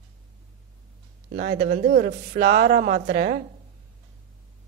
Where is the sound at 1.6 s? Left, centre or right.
Right.